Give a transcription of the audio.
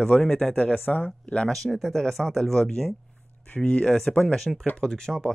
Le volume est intéressant, la machine est intéressante, elle va bien. Puis, c'est pas une machine pré-production en passant.